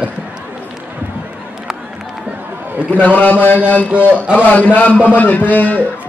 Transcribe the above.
Ekina bona mayanganko abang'ina mbamanyete.